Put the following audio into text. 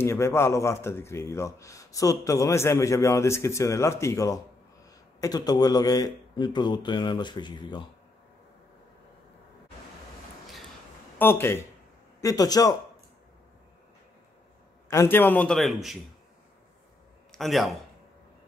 PayPal o carta di credito. Sotto, come sempre, abbiamo la descrizione dell'articolo e tutto quello che è il prodotto nello specifico. Ok, detto ciò, andiamo a montare le luci. Andiamo.